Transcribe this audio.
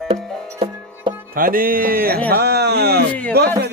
Qani, ha, boshladik.